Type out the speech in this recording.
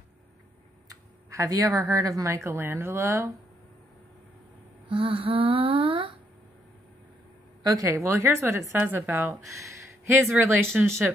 Have you ever heard of Michelangelo? Uh-huh. Okay, well, here's what it says about his relationship.